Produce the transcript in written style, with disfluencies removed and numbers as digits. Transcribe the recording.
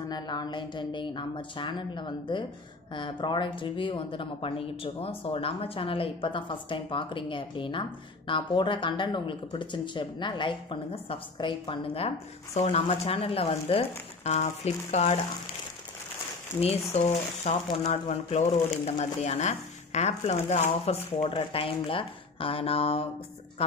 Channel online trending. நம்ம சேனலில் வந்து ப்ராடக்ட் ரிவ்யூ வந்து நம்ம பண்ணிக்கிட்டு இருக்கோம். ஸோ நம்ம சேனலை இப்போ தான் ஃபஸ்ட் டைம் பார்க்குறீங்க அப்படின்னா, நான் போடுற கண்டென்ட் உங்களுக்கு பிடிச்சிருந்துச்சி அப்படின்னா லைக் பண்ணுங்கள், சப்ஸ்கிரைப் பண்ணுங்கள். ஸோ நம்ம சேனலில் வந்து Flipkart, Meesho, Shop 101, க்ளோரோடு இந்த மாதிரியான ஆப்பில் வந்து ஆஃபர்ஸ் போடுற டைமில் நான்